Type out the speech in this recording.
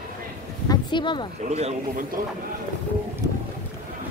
Sí, mamá. Seguro que en algún momento.